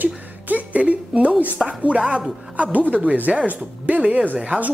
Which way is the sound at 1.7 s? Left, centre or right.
Right.